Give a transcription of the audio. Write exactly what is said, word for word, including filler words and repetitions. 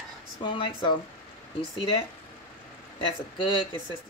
Spoon like so. You see that? That's a good consistency.